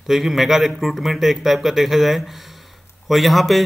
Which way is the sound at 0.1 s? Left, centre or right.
Centre.